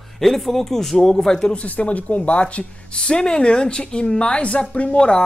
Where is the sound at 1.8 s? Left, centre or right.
Left.